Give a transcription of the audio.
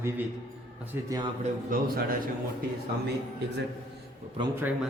વિવિધ. પછી ત્યાં આપણે ગૌશાળા છે મોટી, સામે એક્ઝેક્ટ પ્રમુખ સ્વામી.